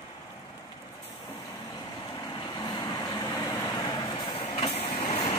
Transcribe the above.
(no speech)